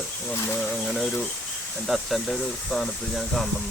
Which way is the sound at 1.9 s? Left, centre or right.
Centre.